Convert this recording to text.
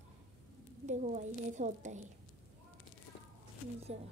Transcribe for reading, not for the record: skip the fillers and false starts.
देखो भाई ऐसा होता है।